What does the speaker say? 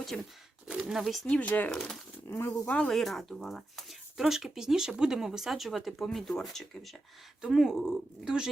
Потім навесні вже милувала і радувала. Трошки пізніше будемо висаджувати помідорчики вже. Тому дуже